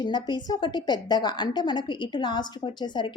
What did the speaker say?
చిన్న పీసు, ఒకటి పెద్దగా, అంటే మనకు ఇటు లాస్ట్కి వచ్చేసరికి.